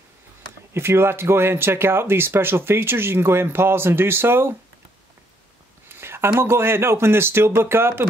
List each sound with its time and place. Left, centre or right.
0.7 s speech: right
5.9 s a sound: right
6.4 s speech: right